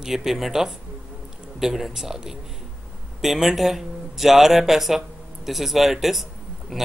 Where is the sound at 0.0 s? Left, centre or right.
Centre.